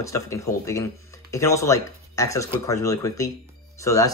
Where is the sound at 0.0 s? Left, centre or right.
Centre.